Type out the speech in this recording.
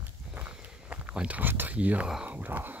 Eintracht Trier oder